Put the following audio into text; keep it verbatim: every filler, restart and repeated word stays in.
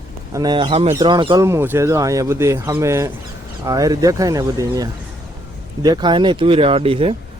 અને સામે ત્રણ કલમું છે. જો અહીંયા બધી સામે આ હેર દેખાય ને બધી, અહીંયા દેખાય નહીં, તુરે આડી છે.